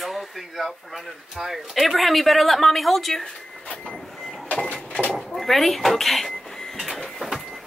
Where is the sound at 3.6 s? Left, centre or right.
Left.